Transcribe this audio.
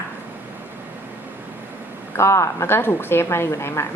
ก็มันก็จะถูกเซฟมาอยู่ใน